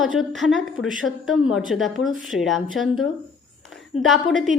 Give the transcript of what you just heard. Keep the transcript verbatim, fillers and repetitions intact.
অযোধ্যানাথ পুরুষোত্তম মর্যাদাপুরুষ শ্রীরামচন্দ্র। দ্বাপরে তিনি।